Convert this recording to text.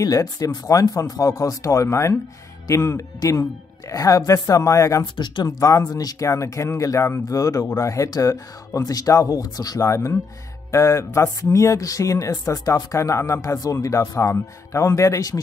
Letz, dem Freund von Frau Kost-Tolmein, dem Herr Westermeier ganz bestimmt wahnsinnig gerne kennengelernt würde oder hätte und sich da hochzuschleimen. Was mir geschehen ist, das darf keiner anderen Person widerfahren. Darum werde ich mich